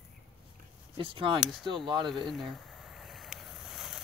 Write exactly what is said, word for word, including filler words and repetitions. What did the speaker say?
It's trying. There's still a lot of it in there.